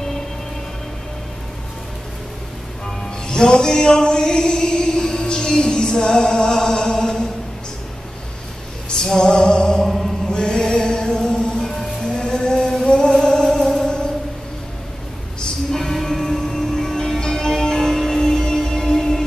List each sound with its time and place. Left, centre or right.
3.3 s a sound: centre
8.8 s music: centre
10.2 s music: centre
15.7 s music: centre